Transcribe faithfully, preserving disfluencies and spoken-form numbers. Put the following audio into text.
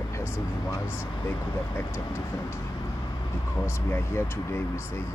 Person he was, they could have acted differently. Because we are here today, we say.